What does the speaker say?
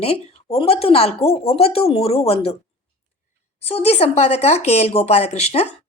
94931. ಸುದ್ದಿ ಸಂಪಾದಕ ಕೆಎಲ್ ಗೋಪಾಲಕೃಷ್ಣ.